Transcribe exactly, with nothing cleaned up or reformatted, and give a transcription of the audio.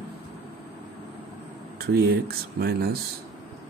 three x minus.